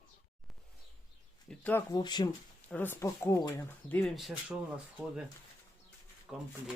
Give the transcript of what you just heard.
І так, в общем, розпаковуємо. Дивимося, що у нас входить в комплект.